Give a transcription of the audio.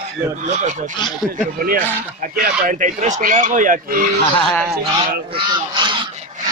No, no, pues, se ponía, aquí era 43 con algo y aquí 86 con algo.